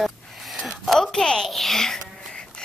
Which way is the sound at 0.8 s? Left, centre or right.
Centre.